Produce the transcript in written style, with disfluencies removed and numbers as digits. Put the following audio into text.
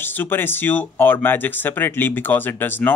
SuperSU or Magisk separately because it does not